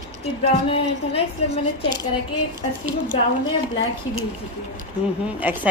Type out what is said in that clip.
ये ब्राउन था ना, इसलिए मैंने चेक करा कि असली में ब्राउन है या ब्लैक ही भेजी थी।